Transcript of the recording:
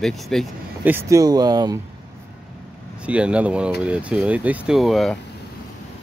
They still, she got another one over there too. They still.